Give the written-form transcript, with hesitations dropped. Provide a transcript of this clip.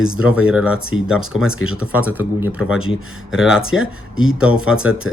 Zdrowej relacji damsko-męskiej, że to facet ogólnie prowadzi relacje i to facet.